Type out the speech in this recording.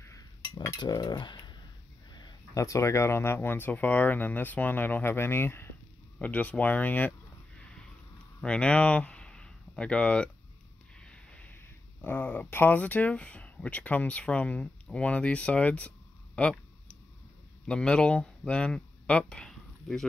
But that's what I got on that one so far. And then this one, I don't have any. I'm just wiring it right now. I got positive, which comes from one of these sides up, the middle, then up. These are